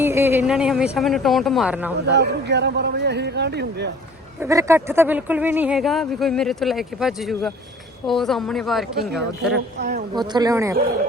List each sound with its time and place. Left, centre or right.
0.0 s speech: centre
2.0 s a man's voice: right
4.4 s speech: centre
10.2 s speech: centre